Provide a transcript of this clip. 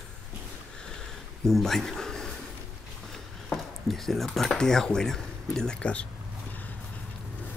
Y un baño. Y esta es la parte de afuera de la casa.